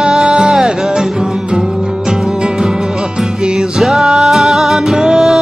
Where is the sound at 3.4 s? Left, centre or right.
Centre.